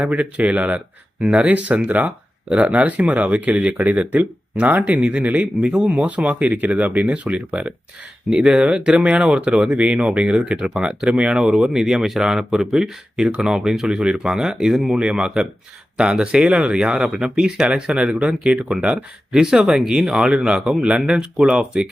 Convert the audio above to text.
Cabinet செயலாளர் நரேஷ் சந்திரா நரசிம்மராவுக்கு எழுதிய கடிதத்தில் நாட்டின் நிதிநிலை மிகவும் மோசமாக இருக்கிறது அப்படின்னு சொல்லியிருப்பார். இதை திறமையான ஒருத்தர் வந்து வேணும் அப்படிங்கிறது கேட்டிருப்பாங்க. திறமையான ஒருவர் நிதியமைச்சரான பொறுப்பில் இருக்கணும் அப்படின்னு சொல்லியிருப்பாங்க. இதன் மூலியமாக அந்த செயலாளர் யார் அப்படின்னா PC Alexander கேட்டுக்கொண்டார். ரிசர்வ் வங்கியின் ஆளுநராகவும் London school of